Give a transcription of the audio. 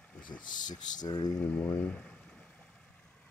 Is it 6:30 in the morning?